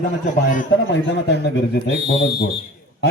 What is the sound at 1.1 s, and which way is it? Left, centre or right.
Speech, left.